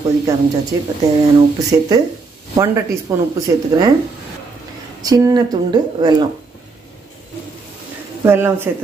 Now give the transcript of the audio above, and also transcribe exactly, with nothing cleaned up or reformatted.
கொதிக்க ஆரம்பிச்சாச்சு. இப்போ தேவையான உப்பு சேர்த்து ஒன்றரை டீஸ்பூன் உப்பு சேர்த்துக்கிறேன். சின்ன துண்டு வெல்லம் வெல்லம் சேர்த்து.